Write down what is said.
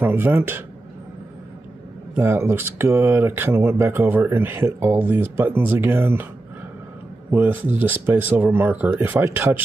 Front vent. That looks good. I kind of went back over and hit all these buttons again with the Dspaie silver marker. If I touch